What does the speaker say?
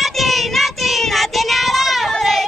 Tina, Tina, tiene.